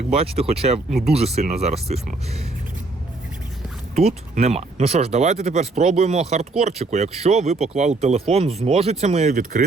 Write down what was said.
Як бачите, хоча я дуже сильно зараз тисну. Тут нема. Ну що ж, давайте тепер спробуємо хардкорчику. Якщо ви поклали телефон з ножицями відкрити.